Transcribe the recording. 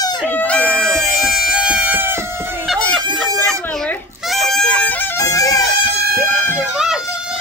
Thank you. Oh, this is my blower. This is too much.